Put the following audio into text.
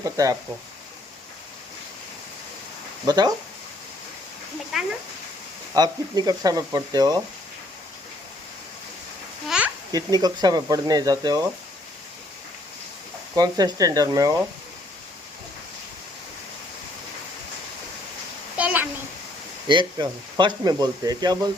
पता है आपको? बताओ। बताना। आप कितनी कक्षा में पढ़ते हो? हैं? कितनी कक्षा में पढ़ने जाते हो? कौन से स्टैंडर्ड में हो? पहला में। एक फर्स्ट में बोलते हैं, क्या बोलते?